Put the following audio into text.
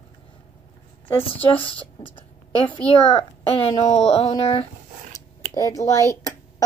It's just, if you're an Anole owner, like